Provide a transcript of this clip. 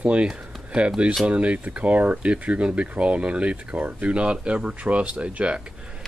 Definitely have these underneath the car if you're going to be crawling underneath the car. Do not ever trust a jack.